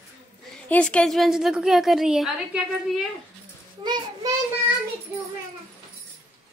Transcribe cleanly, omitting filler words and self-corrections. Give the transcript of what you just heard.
ये sketch pen से देखो क्या कर रही है। अरे क्या कर रही है? मैं नाम लिख रही हूँ मेरा।